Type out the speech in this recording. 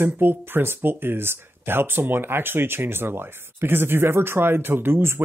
Simple principle is to help someone actually change their life. Because if you've ever tried to lose weight,